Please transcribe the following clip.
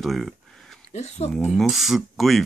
という。え、そうものすっごい。